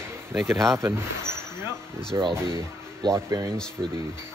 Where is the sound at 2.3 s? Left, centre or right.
Right.